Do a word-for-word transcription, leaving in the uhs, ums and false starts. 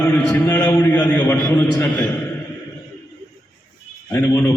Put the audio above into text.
చిన్న హడావుడి కాదు, ఇక పట్టుకొని వచ్చినట్టే. ఆయన మొన్న.